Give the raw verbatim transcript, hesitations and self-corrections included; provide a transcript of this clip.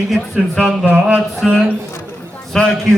Gitsin sandığa atsın. Sakin.